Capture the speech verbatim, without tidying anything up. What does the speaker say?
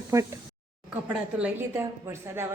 ફટ. કપડાં તો લઈ લીધા, વરસાદ આવવા.